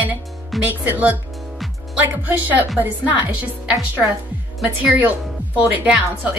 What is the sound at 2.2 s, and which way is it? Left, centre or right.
A woman's voice, right.